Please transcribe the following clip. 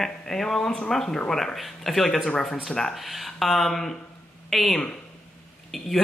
AOL Instant Messenger, whatever. I feel like that's a reference to that. AIM. You